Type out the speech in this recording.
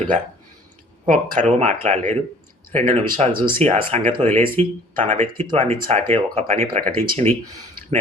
ఒక్కరూ మాట్లాడలేదు. 2 నిమిషాలు చూసి ఆ సంగతి వదిలేసి తన వ్యక్తిత్వాన్ని చాటే ఒక పని ప్రకటించింది.